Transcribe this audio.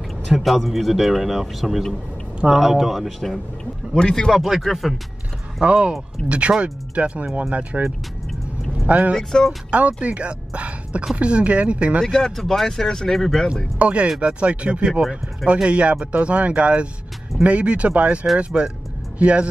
10,000 views a day right now for some reason. I don't understand. What do you think about Blake Griffin? Oh, Detroit definitely won that trade. You think so? I don't think the Clippers didn't get anything. They got Tobias Harris and Avery Bradley. Okay, that's like two people. Right? Okay, yeah, but those aren't guys. Maybe Tobias Harris, but he has